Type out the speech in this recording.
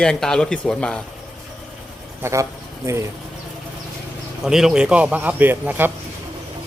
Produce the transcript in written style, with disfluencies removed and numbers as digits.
ยงตารถที่สวนมานะครับ นี่ ตอนนี้ลุงเอก็มาอัปเดตนะครับ